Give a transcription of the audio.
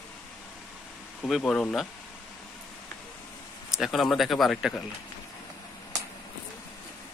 খুবই বড় ওড়না। এখন আমরা দেখাবো আরেকটা কালার।